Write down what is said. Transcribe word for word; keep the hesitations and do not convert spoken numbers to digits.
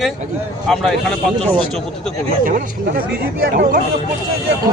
আমরা এখানে পাঁচজন চৌপতিতে করলাম। বিজেপি একটা অভিযোগ করছে যে।